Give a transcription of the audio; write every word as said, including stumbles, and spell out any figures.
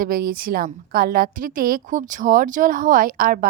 বেরিয়েছিলাম। কাল রাত্রিতে খুব ঝড় জল হওয়ায় আর।